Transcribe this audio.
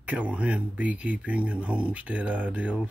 Callahan Beekeeping and Homestead Ideals.